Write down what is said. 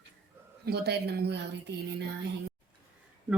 ಗೊತ್ತಾಯ್ತು ನಮಗೂ ಯಾವ ರೀತಿ ಏನೇನು ಹೆಂಗೆ.